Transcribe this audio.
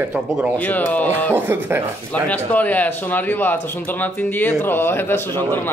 È troppo grosso. La mia storia è: sono arrivato, sono tornato indietro e adesso sono tornato.